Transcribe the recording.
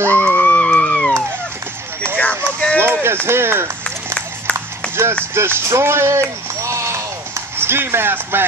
Good job, Lucas! Lucas here, just destroying Ski Mask Man.